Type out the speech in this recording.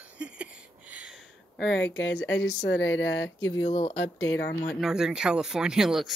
Alright guys, I just thought I'd give you a little update on what Northern California looks